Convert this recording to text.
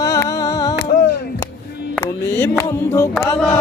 তুমি বন্ধু কালা।